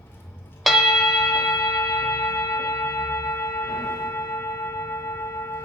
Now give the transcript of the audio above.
(no speech)